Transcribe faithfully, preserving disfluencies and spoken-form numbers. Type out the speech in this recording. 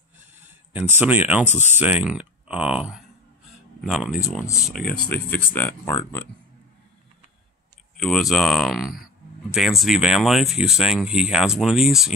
And somebody else is saying, uh, not on these ones, I guess they fixed that part, but it was, um, Van City Van Life. He was saying he has one of these.